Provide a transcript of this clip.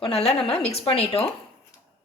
இப்போ நல்லா நம்ம மிக்ஸ் பண்ணிட்டோம்.